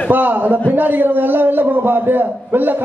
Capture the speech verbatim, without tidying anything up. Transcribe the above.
பா அந்த பின்னாடி இருக்கிறவங்க எல்லாம் வெளில போங்கப்பா, அப்படியே வெளில.